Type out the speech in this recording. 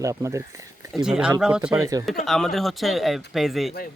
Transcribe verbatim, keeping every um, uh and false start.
আপনাদের কিভাবে হেল্প জি আমরা হচ্ছে করতে পারে কেউ? আমাদের হচ্ছে পেজে।